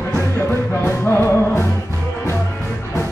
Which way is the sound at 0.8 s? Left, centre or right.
Left.